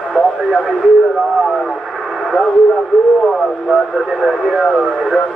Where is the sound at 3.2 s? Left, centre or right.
Centre.